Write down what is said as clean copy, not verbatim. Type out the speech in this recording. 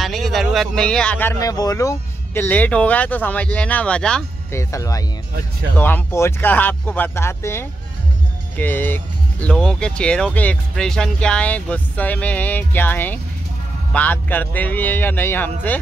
आने की ज़रूरत नहीं है। अगर मैं बोलूं कि लेट हो गया तो समझ लेना वजह फैसल भाई हैं। अच्छा। तो हम पहुंच कर आपको बताते हैं कि लोगों के चेहरों के एक्सप्रेशन क्या हैं, गुस्से में हैं क्या हैं, बात करते भी हैं या नहीं हमसे।